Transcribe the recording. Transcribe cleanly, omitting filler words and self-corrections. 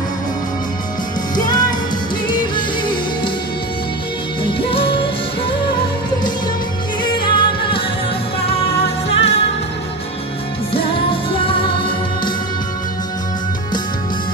Ja, ich liebe dich. Ja, ich schwöre dich mit jeder meiner Fasern. Seit Jahren.